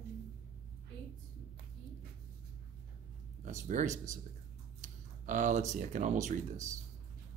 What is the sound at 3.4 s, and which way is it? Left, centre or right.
Speech, right.